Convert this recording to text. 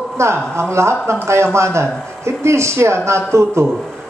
Na ang lahat ng kayamanan, hindi siya natuto.